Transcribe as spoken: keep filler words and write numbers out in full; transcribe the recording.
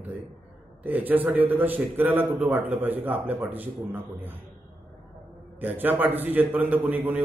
ते याच्यासाठी होतं का शेतकऱ्याला कुठं वाटलं पाहिजे का आपल्या पाठीशी पुन्हा कोणी आहे. त्याच्या पाठीशी जेथपर्यंत कोणी कोणी.